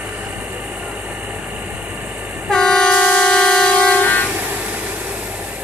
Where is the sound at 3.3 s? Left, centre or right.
Centre.